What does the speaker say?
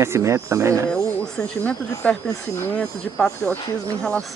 Conhecimento também, né? O sentimento de pertencimento, de patriotismo em relação